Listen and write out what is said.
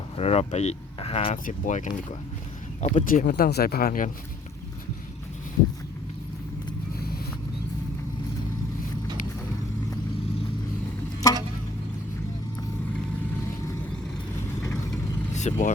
เราไปหาเสียบอยกันดีกว่า เอาประเจมาตั้งสายพานกัน เสียบอย